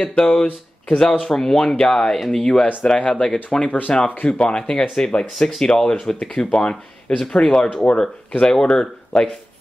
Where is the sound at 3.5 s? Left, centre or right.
Left.